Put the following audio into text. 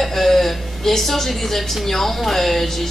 Bien sûr, j'ai des opinions.